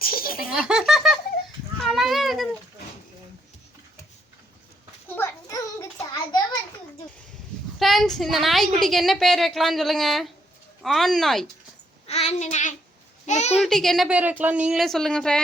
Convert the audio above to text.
அழகா இருக்குது. ஃப்ரெண்ட்ஸ், இந்த நாய்க்குட்டிக்கு என்ன பேர் வைக்கலாம்னு சொல்லுங்க. ஆண் நாய். இந்த குட்டிக்கு என்ன பேர் வைக்கலாம் நீங்களே சொல்லுங்க ஃப்ரெண்ட்ஸ்.